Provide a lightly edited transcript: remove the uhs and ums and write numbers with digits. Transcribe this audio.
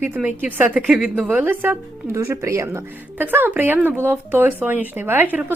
Квітами, які все-таки відновилися, дуже приємно. Так само приємно було в той сонячний вечір.